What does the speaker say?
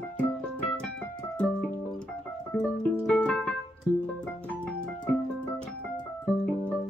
(no speech)